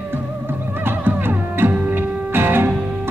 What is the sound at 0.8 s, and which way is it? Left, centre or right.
Music, right.